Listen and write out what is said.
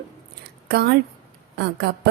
1/4 cup.